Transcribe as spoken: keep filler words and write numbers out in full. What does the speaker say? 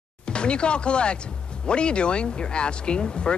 When you call collect, what are you doing? You're asking for